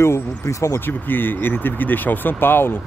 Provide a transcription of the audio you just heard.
O principal motivo que ele teve que deixar o São Paulo.